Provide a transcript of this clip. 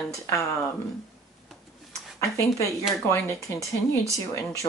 I think that you're going to continue to enjoy.